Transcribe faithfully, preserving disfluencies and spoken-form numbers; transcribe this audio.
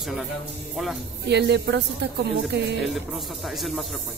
Hola. Y el de próstata como el de, que... El de próstata es el más frecuente.